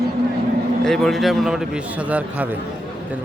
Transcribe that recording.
এই বডিটা মোটামুটি 20,000 খাবে।